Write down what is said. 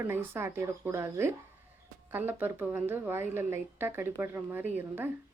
நைஸாக ஆட்டிடக்கூடாது. கடலப்பருப்பு வந்து வாயில் லைட்டாக கடிப்படுற மாதிரி இருந்தால்.